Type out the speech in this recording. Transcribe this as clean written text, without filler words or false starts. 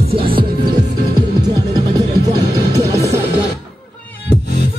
Yeah, I slay for this. Get 'em down and I'ma get it right. Get on sight like.